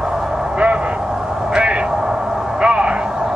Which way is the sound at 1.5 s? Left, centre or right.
Right.